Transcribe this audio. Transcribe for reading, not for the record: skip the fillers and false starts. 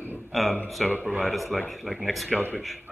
server providers like Nextcloud, which